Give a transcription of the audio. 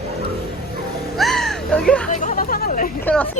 여기. 나 이거 하나 사갈래.